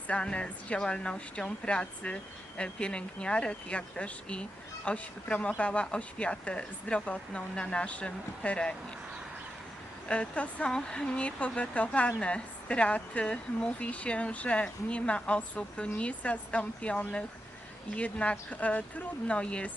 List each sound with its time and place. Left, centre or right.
0.1 s a woman's voice: centre
10.1 s a woman's voice: left